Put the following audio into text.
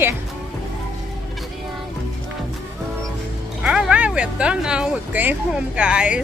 Yeah. All right, we're done now. We're going home, guys.